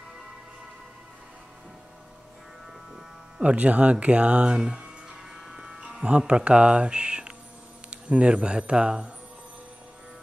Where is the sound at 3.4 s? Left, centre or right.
Right.